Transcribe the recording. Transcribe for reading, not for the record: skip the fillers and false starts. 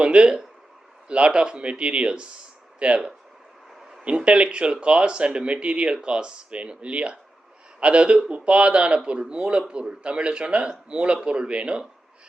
வந்து lot of materials தேவை. Intellectual cause and material cause வேணும் இல்லையா? அதாவது உபாதான பொருள், மூலப்பொருள், தமிழில் சொன்னால் மூலப்பொருள் வேணும்.